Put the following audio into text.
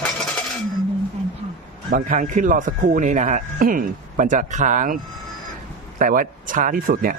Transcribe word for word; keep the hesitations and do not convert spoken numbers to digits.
ดำเนินการค่ะ บางครั้งขึ้นรอสักครู่นี้นะฮะ มันจะค้าง แต่ว่าช้าที่สุดเนี่ย